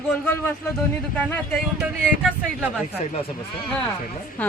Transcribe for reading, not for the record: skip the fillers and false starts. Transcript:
गोल गोल बसलो दोन्ही दुकानात, ते उठवली एकाच साईडला बसा. एक साईडला असं बसतं, साईडला.